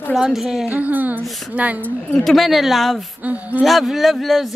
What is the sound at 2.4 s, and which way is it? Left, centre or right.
Speech, centre.